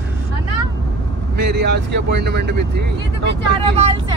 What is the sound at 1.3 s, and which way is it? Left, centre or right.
Speech, right.